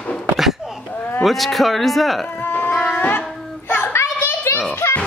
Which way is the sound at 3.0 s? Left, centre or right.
Left.